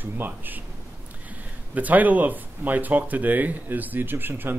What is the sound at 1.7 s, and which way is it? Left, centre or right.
Speech, right.